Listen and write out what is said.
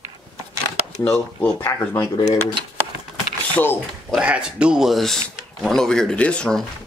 You know, little Packers blanket or whatever. So what I had to do was run over here to this room.